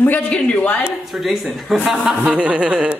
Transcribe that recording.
Oh my god, you get a new one? It's for Jason.